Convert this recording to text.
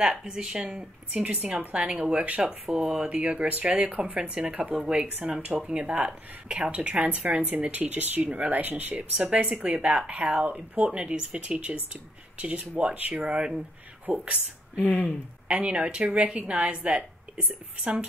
That position. It's interesting, I'm planning a workshop for the Yoga Australia conference in a couple of weeks, and I'm talking about countertransference in the teacher-student relationship. So basically about how important it is for teachers to just watch your own hooks. And, you know, to recognize that sometimes